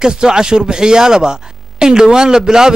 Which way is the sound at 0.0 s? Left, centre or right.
Centre.